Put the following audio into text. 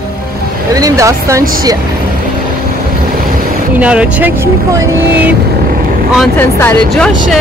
ببینیم داستان چیه. اینا رو چک می‌کنیم، آنتن سر جاشه.